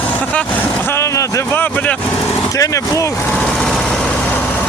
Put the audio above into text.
А на деба, бля, кине плуг.